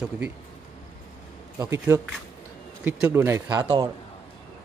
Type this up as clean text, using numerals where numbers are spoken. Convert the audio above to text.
Cho quý vị. Đo kích thước. Kích thước đôi này khá to.